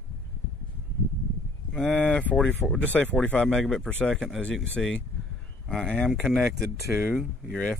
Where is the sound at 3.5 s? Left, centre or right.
Centre.